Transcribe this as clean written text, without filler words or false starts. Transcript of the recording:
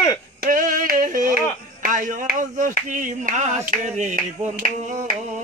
আয় জ্যৈষ্ঠী মাসে রে বন্ধু।